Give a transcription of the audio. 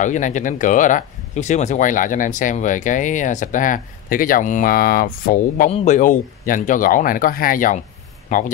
Thử cho anh em trên cánh cửa rồi đó. Chút xíu mình sẽ quay lại cho anh em xem về cái xịt đó ha. Thì cái dòng phủ bóng PU dành cho gỗ này nó có hai dòng. Một.